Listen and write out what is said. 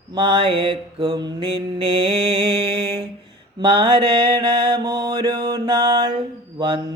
മയക്കും നിന്നെ. മരണമൊരു നാൾ.